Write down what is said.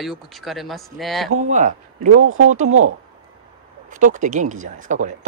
よく聞かれますね。基本は両方とも太くて元気じゃないですか、これ。